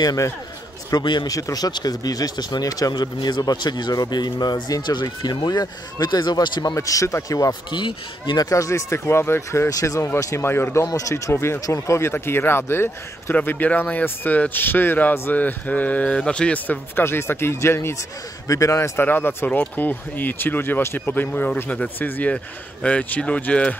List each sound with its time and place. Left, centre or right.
0.0 s a man's voice: left
0.9 s speech: left
1.3 s speech: left
6.7 s a man's voice: left
7.7 s speech: left
8.5 s speech: left
9.7 s speech: left
10.9 s a man's voice: left
19.0 s a man's voice: left